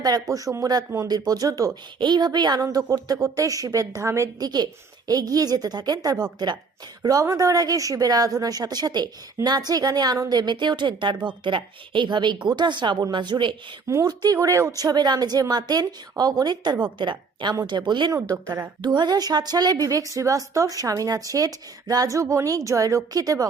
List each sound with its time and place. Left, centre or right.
0.0 s a woman's voice: right
2.0 s a woman's voice: right
2.6 s a woman's voice: right
4.4 s a woman's voice: right
14.0 s a woman's voice: right
14.3 s speech: right
14.8 s a woman's voice: right
16.8 s a woman's voice: right
18.1 s a woman's voice: right
18.8 s a woman's voice: right